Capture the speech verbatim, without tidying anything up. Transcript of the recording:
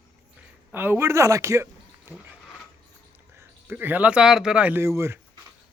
अवघड झाला खेळ. ह्यालाच अर्ध राहिले वर.